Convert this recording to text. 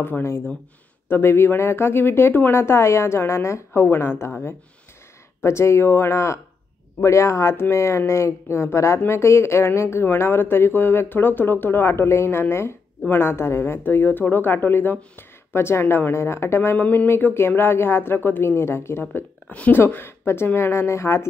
वणाई दो। तो बे वी वणाई, कां कि वी ठेठ वणाता आया जणा ने हऊ वणाता आवे। पछे यो अणा बढ़िया हाथ में अने परात में कई अने वणावा रो तरीको होवे, थोड़ोक थोड़ोक थोड़ो आटो लेन अने वणाता रेवे। तो यो थोड़ोक आटो लीधो, पछे अंडा वणाई रा। अटे मारी मम्मी ने मैं क्यो कैमरा आगे हाथ रखो तो वी नी राखी रा। तो पछे मैं अणा ने हाथ।